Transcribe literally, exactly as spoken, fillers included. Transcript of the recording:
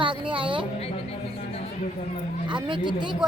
मागणी आहे, आम्ही किती.